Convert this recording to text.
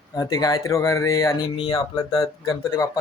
ते गायत्री वगैरे आणि मी आपलं गणपती बाप्पा.